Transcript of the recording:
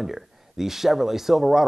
The Chevrolet Silverado.